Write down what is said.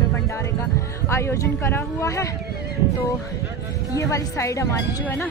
भंडारे का आयोजन करा हुआ है। तो ये वाली साइड हमारी जो है ना।